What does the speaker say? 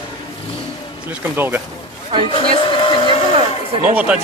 Слишком долго. А их несколько не было? Ну вот.